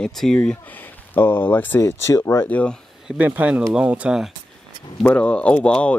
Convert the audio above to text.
Interior, like I said, chip right there. It's been painted a long time, but overall,